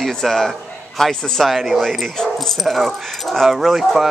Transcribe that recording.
She's a high society lady, so really fun.